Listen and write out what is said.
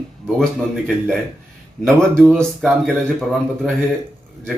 Bogus नोंदणी केलेली आहे. 90 दिवस काम केल्याचे प्रमाणपत्र हे जे.